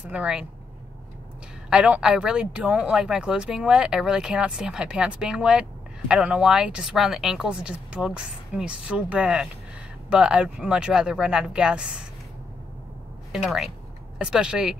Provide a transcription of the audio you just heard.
In the rain. I really don't like my clothes being wet. I really cannot stand my pants being wet. I don't know why. Just around the ankles, it just bugs me so bad. But I'd much rather run out of gas in the rain. Especially